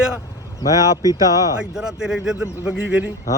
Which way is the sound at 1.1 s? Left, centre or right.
Left.